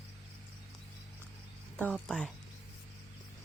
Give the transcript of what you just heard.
ต่อไป